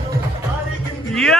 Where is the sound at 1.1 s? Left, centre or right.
Centre.